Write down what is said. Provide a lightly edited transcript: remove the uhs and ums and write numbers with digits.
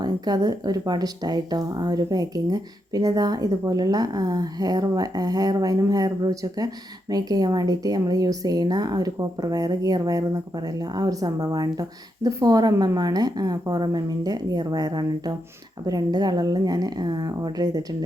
എനിക്കത് ഒരുപാട് ഇഷ്ടമായി കേട്ടോ ആ ഒരു പാക്കിങ്. പിന്നെ ഇതാ ഇതുപോലുള്ള ഹെയർ വൈനും ഹെയർ ബ്രൂച്ചൊക്കെ മേക്ക് ചെയ്യാൻ വേണ്ടിയിട്ട് നമ്മൾ യൂസ് ചെയ്യുന്ന ആ ഒരു copper wire, gear wire എന്നൊക്കെ പറയല്ലോ, ആ ഒരു സംഭവമാണ് കേട്ടോ. ഇത് 4 mm ആണ്. 4 mmന്റെ ഗിയർ വയറാണ് കേട്ടോ. അപ്പോൾ രണ്ട് കളറിൽ ഞാൻ ഓർഡർ ചെയ്തിട്ടുണ്ട്.